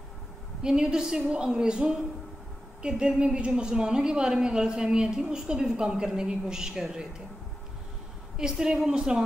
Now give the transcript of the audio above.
यानी उधर से वो अंग्रेज़ों के दिल में भी जो मुसलमानों के बारे में गलत फहमियाँ थीं, उसको भी वो कम करने की कोशिश कर रहे थे। इस तरह वो मुसलमान।